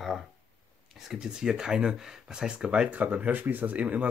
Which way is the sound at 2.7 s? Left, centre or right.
Right.